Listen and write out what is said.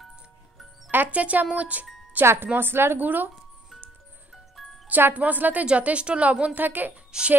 1 চা চামচ চাট মশলার গুঁড়ো। চাট মশলাতে যথেষ্ট লবণ থাকে, সেই।